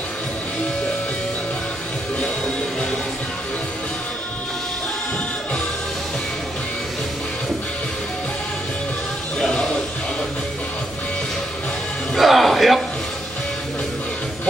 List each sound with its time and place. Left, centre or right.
2.1 s music: centre
9.4 s music: centre
12.2 s music: centre